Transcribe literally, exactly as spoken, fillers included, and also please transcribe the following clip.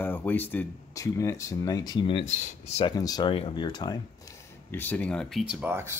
Uh, wasted two minutes and nineteen minutes, seconds, sorry, of your time. You're sitting on a pizza box.